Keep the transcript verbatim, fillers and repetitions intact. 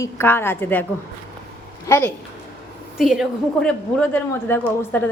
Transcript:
কার আছে দেখো। হ্যাঁ রে, তুই এরকম করে বুড়োদের মতো দেখো অবস্থাটা।